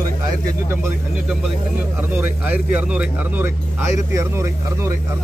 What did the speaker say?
1550, 550, 500, 600, 1600, 600, 1600, 600.